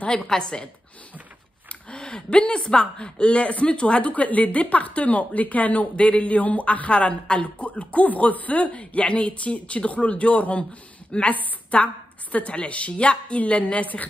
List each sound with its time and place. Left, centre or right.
0.3 s speech: centre
1.9 s speech: left
4.1 s a woman's voice: left